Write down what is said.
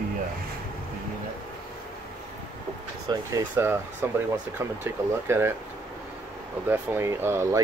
The unit. So in case somebody wants to come and take a look at it, I'll definitely like.